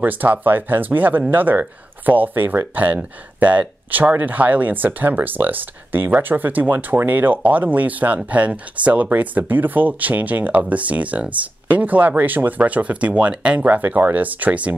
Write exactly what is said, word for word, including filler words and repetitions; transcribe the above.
Top five pens, we have another fall favorite pen that charted highly in September's list. The Retro fifty-one Tornado Autumn Leaves Fountain Pen celebrates the beautiful changing of the seasons. In collaboration with Retro fifty-one and graphic artist Tracy